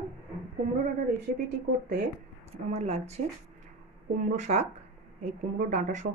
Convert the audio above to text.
কুমড়ো ডাঁটা রেসিপিটি করতে আমার লাগছে কুমড়ো শাক। এই কুমড়ো ডাঁটা সহ।